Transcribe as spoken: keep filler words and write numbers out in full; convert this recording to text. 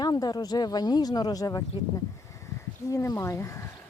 Троянда рожева, ніжно-рожева квітне. Її немає.